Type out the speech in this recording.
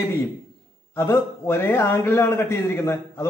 ബിയും അത് ഒരേ ആംഗിളിലാണ് കട്ട് ചെയ്തിരിക്കുന്നത്. അത്.